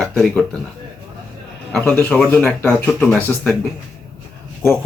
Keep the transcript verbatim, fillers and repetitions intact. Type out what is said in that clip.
ডাক্তারি করতে না। আপনাদের সবার জন্য একটা ছোট্ট মেসেজ থাকবে। কখন।